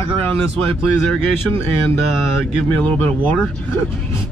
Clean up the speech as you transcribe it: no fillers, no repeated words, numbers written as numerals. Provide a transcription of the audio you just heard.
Back around this way, please, irrigation, and give me a little bit of water.